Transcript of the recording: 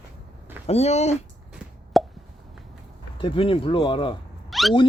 안녕. 대표님 불러와라.